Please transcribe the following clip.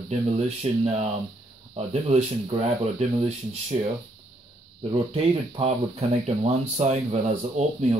Demolition grab or a demolition shear. The rotated part would connect on one side, whereas the opening